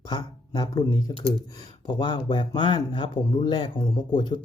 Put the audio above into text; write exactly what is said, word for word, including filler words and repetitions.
พระนะครับรุ่นนี้ก็คือบอกว่าแหวกม่านนะครับผมรุ่นแรกของหลวงพ่อกลวยชุด